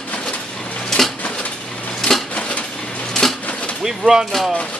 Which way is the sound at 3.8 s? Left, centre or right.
Centre.